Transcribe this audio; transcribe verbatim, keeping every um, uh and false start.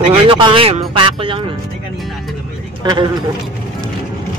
Ano ka ngayon? Mukha ko lang. Hindi kanina sila mahilig.